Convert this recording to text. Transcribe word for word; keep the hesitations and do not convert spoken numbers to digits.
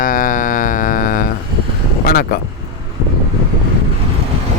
வணக்கம்.